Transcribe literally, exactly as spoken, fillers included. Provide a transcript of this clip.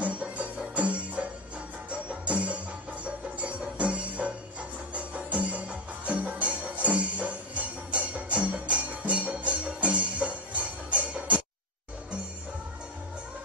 (no speech)